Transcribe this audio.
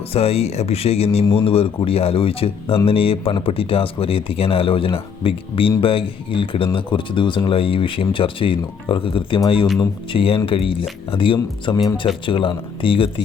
സായി, അഭിഷേക് എന്നീ 3 പേർ കൂടി ആലോചിച്ച് നന്ദനയെ പണപ്പെട്ടി ടാസ്ക് വരെ എത്തിക്കാൻ ആലോചന. ബീൻ ബാഗിൽ കിടന്ന് കുറച്ച് ദിവസങ്ങളായി ഈ വിഷയം ചർച്ച ചെയ്യുന്നു. അവർക്ക് കൃത്യമായി ഒന്നും ചെയ്യാൻ കഴിയില്ല. അധികം സമയം ചർച്ചകളാണ്. തീ.